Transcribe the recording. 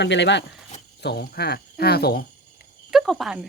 มันเป็นอะไรบ้าง 2 5 5 2 ก็กบอ่าน